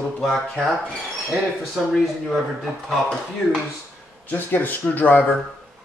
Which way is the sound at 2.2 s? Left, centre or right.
Centre.